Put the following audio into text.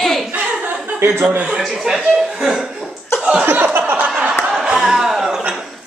Here, Jordan. Did you catch it?